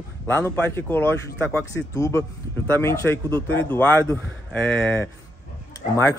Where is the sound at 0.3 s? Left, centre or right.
Centre.